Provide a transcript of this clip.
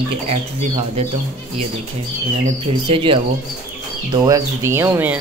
इनके एग्स दिखा देता हूँ। ये देखें, इन्होंने फिर से जो है वो 2 एग्स दिए हुए हैं।